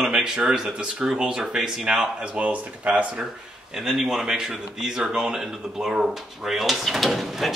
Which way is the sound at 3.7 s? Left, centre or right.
Centre.